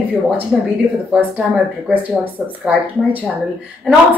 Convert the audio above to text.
If you're watching my video for the first time, I would request you all to subscribe to my channel and also